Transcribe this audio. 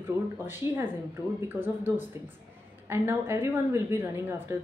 Improved or she has improved because of those things. And now everyone will be running after.